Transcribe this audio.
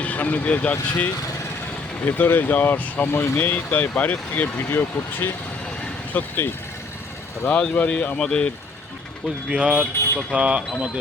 সামনে দিয়ে যাচ্ছি, ভেতরে যাওয়ার সময় নেই, তাই বাইরের থেকে ভিডিও করছি। সত্যি রাজবাড়ি আমাদের কোচবিহার তথা আমাদের।